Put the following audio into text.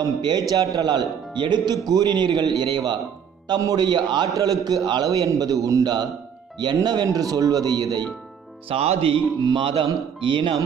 தம் பேச்சாற்றலால் எடுத்து கூறினீர்கள் இறைவா. தம்முடைய ஆற்றலுக்கு அளவு என்பது உண்டா? என்னவென்று சொல்வது இதை? சாதி, மதம், இனம்.